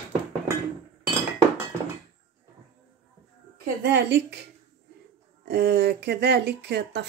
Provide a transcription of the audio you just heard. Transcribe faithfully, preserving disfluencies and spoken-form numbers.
كذلك آه كذلك.